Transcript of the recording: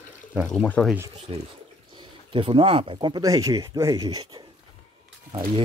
Tá, vou mostrar o registro pra vocês. Você falou, não, rapaz, compra do registro, do registro. Aí.